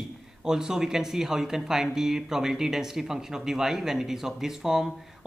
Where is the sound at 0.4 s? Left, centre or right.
Centre.